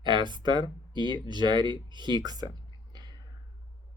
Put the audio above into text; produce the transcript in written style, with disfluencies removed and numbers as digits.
Естер і Джері Хікси.